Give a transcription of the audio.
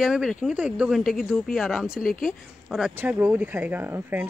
में भी रखेंगे तो 1-2 घंटे की धूप ही आराम से लेके और अच्छा ग्रो दिखाएगा फ्रेंड्स।